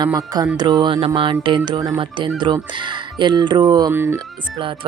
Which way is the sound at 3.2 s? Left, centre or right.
Right.